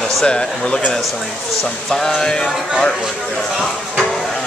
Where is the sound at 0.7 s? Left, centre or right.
Left.